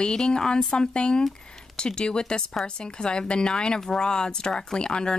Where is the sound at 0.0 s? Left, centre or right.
Centre.